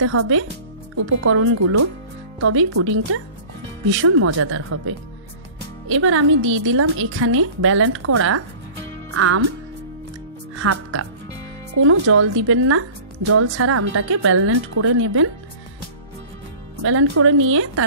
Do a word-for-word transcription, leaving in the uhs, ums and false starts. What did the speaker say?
হবে উপকরণগুলো, তবেই পুডিংটা ভীষণ মজাদার হবে। এবার আমি দিয়ে দিলাম এখানে ব্যালেন্ড করা আম হাফ কাপ। কোনো জল দিবেন না, জল ছাড়া আমটাকে ব্যালেন্ড করে নেবেন। ব্যালেন্ড করে নিয়ে তার